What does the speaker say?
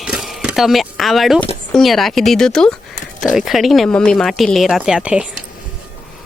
તો મેં આ વાળું અહીંયા રાખી દીધું હતું, તો એ ખણીને મમ્મી માટી લેરા ત્યાંથી.